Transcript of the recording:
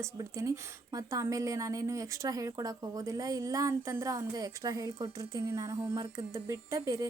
ಬಿಡ್ತೀನಿ. ಮತ್ತು ಆಮೇಲೆ ನಾನೇನು ಎಕ್ಸ್ಟ್ರಾ ಹೇಳ್ಕೊಡಕ್ಕೆ ಹೋಗೋದಿಲ್ಲ. ಇಲ್ಲ ಅಂತಂದ್ರೆ ಅವ್ನಿಗೆ ಎಕ್ಸ್ಟ್ರಾ ಹೇಳ್ಕೊಟ್ಟಿರ್ತೀನಿ ನಾನು ಹೋಮ್ವರ್ಕದ್ದು ಬಿಟ್ಟು ಬೇರೆ.